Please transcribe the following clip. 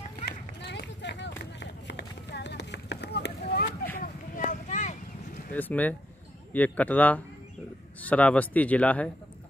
इसमें ये कटरा श्रावस्ती ज़िला है।